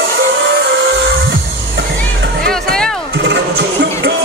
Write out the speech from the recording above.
Sayaw, sayaw!